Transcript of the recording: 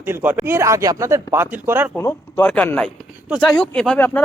বাতিল করবে, এর আগে আপনাদের বাতিল করার কোনো দরকার নাই। তো যাই হোক, এভাবে আপনারা।